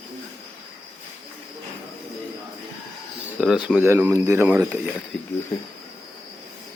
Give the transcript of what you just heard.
સરસ મજાનું મંદિર અમારે તૈયાર થઈ ગયું છે.